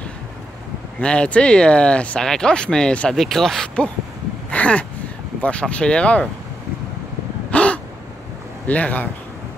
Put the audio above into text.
Mais tu sais, ça raccroche, mais ça décroche pas. On va chercher l'erreur. Ah! L'erreur.